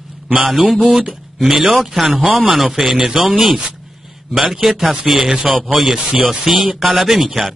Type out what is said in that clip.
معلوم بود ملاک تنها منافع نظام نیست، بلکه تصفیه حساب‌های سیاسی غلبه می‌کرد.